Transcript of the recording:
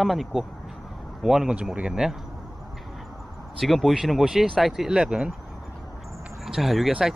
사람만 있고 뭐 하는 건지 모르겠네요. 지금 보이시는 곳이 사이트 11. 자, 여기가 사이트.